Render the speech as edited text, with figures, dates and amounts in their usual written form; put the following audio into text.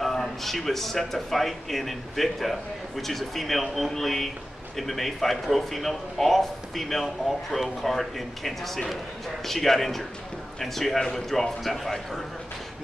She was set to fight in Invicta, which is a female-only MMA fight, pro female, all female, all pro card in Kansas City. She got injured, and she had to withdraw from that fight.